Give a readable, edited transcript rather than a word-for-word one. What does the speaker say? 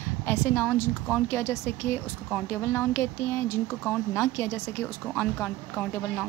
ऐसे नाउन जिनको काउंट किया जा सके उसको काउंटेबल नाउन कहते हैं, जिनको काउंट ना किया जा सके उसको अनकाउंटेबल नाउन।